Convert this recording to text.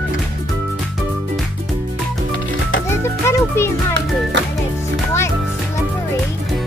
There's a puddle behind me and it's quite slippery.